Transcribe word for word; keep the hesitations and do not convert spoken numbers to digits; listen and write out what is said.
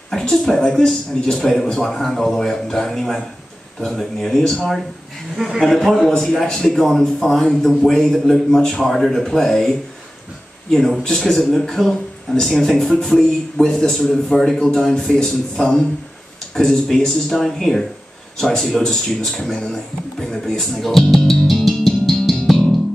I could just play it like this. And he just played it with one hand all the way up and down, and he went, doesn't look nearly as hard. And the point was, he'd actually gone and found the way that looked much harder to play, you know, just because it looked cool. And the same thing, Flea with this sort of vertical down face and thumb, because his bass is down here. So I see loads of students come in and they bring their bass and they go.